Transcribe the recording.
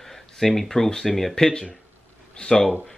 Send me proof, send me a picture. So